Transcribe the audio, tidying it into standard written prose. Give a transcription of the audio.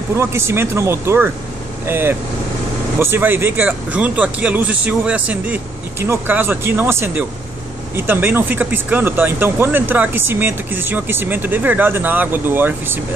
Por um aquecimento no motor, você vai ver que junto aqui a luz ECU vai acender, e que no caso aqui não acendeu. E também não fica piscando, tá? Então quando entrar aquecimento, que existia um aquecimento de verdade na água do